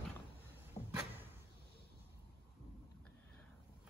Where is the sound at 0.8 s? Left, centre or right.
Centre.